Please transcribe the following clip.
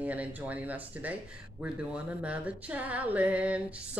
In and joining us today. We're doing another challenge.